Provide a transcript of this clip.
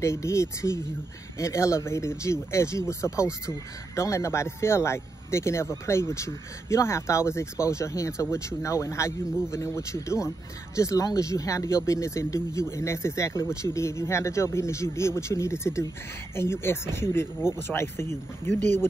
They did to you and elevated you as you were supposed to. Don't let nobody feel like they can ever play with you. You don't have to always expose your hand to what you know and how you moving and what you doing. Just long as you handle your business and do you. And that's exactly what you did. You handled your business. You did what you needed to do. And you executed what was right for you. You did what